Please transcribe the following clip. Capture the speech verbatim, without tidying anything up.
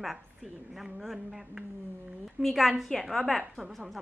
แบบสีน้ำเงินแบบนี้ มีการเขียนว่าแบบส่วนผสมส